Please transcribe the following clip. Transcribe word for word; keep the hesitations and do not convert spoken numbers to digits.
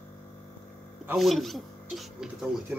أول وانت توهتني.